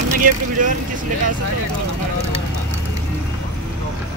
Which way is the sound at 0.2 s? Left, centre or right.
Right.